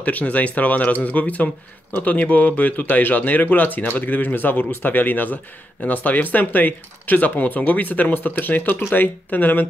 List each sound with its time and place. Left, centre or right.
0.0 s speech: left